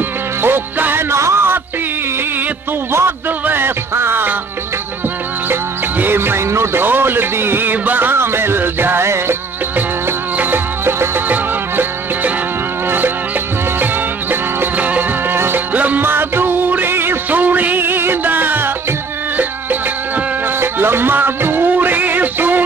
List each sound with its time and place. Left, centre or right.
0.4 s music: right
1.1 s a sound: right
2.9 s a sound: right
3.4 s music: right
5.5 s music: right
9.8 s music: right
14.3 s music: right